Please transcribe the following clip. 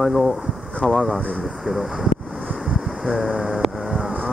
の川があるんですけど、